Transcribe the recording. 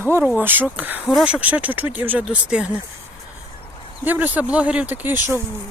Горошок. Горошок ще чуть-чуть і вже достигне. Дивлюся блогерів такий, що